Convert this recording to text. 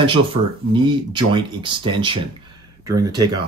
Essential for knee joint extension during the takeoff.